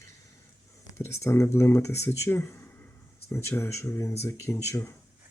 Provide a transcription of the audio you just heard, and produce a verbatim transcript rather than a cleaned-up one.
Перестане блимати С Ч, означає, що він закінчив.